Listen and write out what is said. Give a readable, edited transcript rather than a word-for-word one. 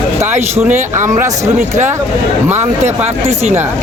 তাই শুনে আমরা শ্রমিকরা মানতে পারতেছি না।